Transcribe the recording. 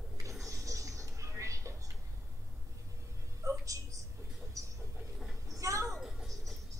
Oh, jeez. No!